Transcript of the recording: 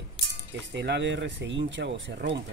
El ABR se hincha o se rompe.